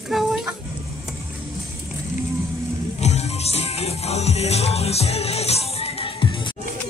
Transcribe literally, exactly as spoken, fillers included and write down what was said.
かわいい。